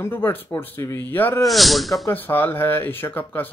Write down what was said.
To but sports TV. यार, world cup का साल है, एशिया कप का।